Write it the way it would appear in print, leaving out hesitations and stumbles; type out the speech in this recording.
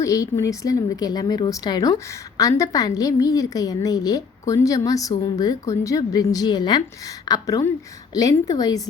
8 மினிட்ஸில் நம்மளுக்கு எல்லாமே ரோஸ்ட் ஆகிடும். அந்த பேன்லேயே மீதி இருக்க எண்ணெயிலே கொஞ்சமாக சோம்பு, கொஞ்சம் பிரிஞ்சி இலை, அப்புறம் லென்த் வைஸ்.